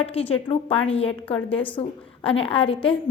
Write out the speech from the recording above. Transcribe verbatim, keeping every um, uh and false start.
વાટકી જેટલું પાણી એડ કરી દેશું અને આ રીતે.